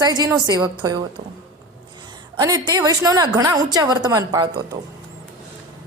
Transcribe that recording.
ગુસાઈજીનો સેવક થયો હતો અને તે વૈષ્ણવના ઘણા ઊંચા વર્તમાન પાળતો હતો.